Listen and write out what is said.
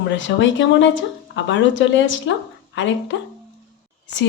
তোমরা সবাই কেমন আছো? আবারও চলে আসলাম আরেকটা।